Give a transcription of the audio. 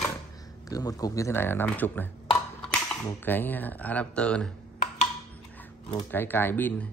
Cứ một cục như thế này là 50 này, một cái adapter này, một cái cài pin này.